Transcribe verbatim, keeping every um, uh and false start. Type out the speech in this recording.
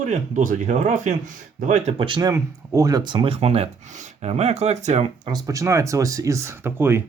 Досить географії. Давайте почнемо огляд самих монет. Е, Моя колекція розпочинається ось із такої.